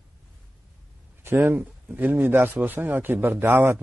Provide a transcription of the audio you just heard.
Keyin ilmiy dars bo'lsin yoki bir da'vat.